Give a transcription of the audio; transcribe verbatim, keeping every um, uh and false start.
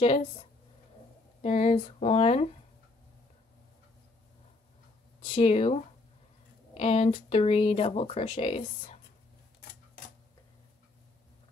There's one, two, and three double crochets.